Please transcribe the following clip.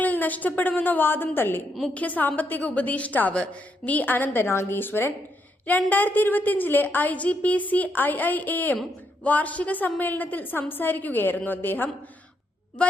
നഷ്ടപ്പെടുമെന്ന വാദം തള്ളി മുഖ്യ സാമ്പത്തിക ഉപദേഷ്ടാവ് വി അനന്ത നാഗേശ്വരൻ. 2025-ലെ IGPC IIAM വാർഷിക സമ്മേളനത്തിൽ സംസാരിക്കുകയായിരുന്നു അദ്ദേഹം.